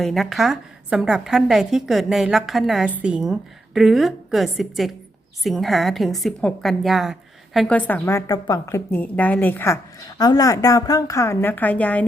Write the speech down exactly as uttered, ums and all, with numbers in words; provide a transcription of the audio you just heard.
นะคะสำหรับท่านใดที่เกิดในลัคนาสิงห์หรือเกิด สิบเจ็ด สิงหาถึง สิบหก กันยา ท่านก็สามารถรับฟังคลิปนี้ได้เลยค่ะ เอาล่ะดาวพระอังคารนะคะย้าย